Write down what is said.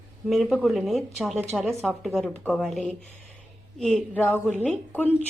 మినపగుళ్ళని చాలా చాలా సాఫ్ట్గా రుబ్బుకోవాలి. ఈ రాగుల్ని కొంచెం.